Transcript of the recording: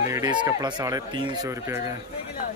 Ladies कपड़ा 350 रुपये का है।